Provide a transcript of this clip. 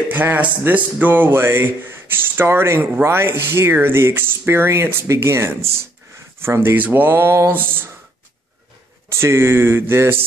Past this doorway, starting right here, the experience begins. From these walls to this.